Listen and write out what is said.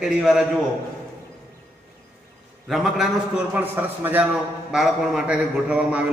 વાળા જુઓ, રમકડાનો સ્ટોર પણ સરસ મજાનો બાળકો માટે ગોઠવવામાં આવેલો.